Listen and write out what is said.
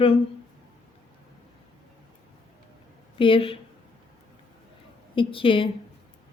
1, 2.